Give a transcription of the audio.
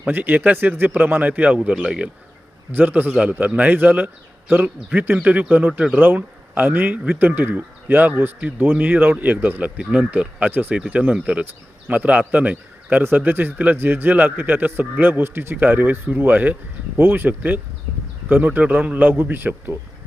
म्हणजे एकाच एक जे प्रमाण आहे ते अगोदर लागेल जर तसं झालं तर. नाही झालं तर with interview converted round आणि विथ इंटरव्ह्यू या गोष्टी दोन्हीही राऊंड एकदाच लागतील नंतर, आचारसंहितेच्या नंतरच. मात्र आत्ता नाही, कारण सध्याच्या स्थितीला जे जे लागते त्या त्या सगळ्या गोष्टीची कार्यवाही सुरू आहे, होऊ शकते, कन्व्हर्टेड राऊंड लागू बी शकतो.